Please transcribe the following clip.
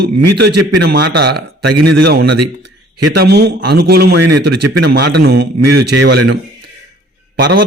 మీతో చెప్పిన మాట తగినదిగా ఉన్నది. హితము అనుకూలమైన ఇతడు చెప్పిన మాటను మీరు చేయవలెను.